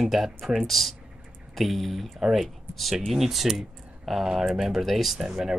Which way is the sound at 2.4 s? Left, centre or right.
Centre.